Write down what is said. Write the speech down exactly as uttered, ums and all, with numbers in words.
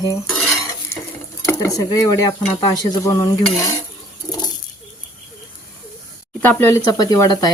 तर सगळे वडे आपण आता असेच बनवून घेऊया. इथं आपल्याला चपाती वाढत आहे.